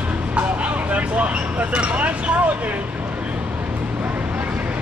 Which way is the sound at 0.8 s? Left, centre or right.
Right.